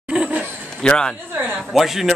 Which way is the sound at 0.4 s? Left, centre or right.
Centre.